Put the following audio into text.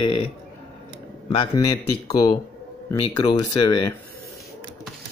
Magnético micro USB.